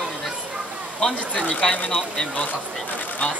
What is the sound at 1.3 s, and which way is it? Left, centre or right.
Speech, left.